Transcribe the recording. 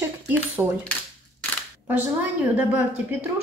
И соль. По желанию добавьте петрушку.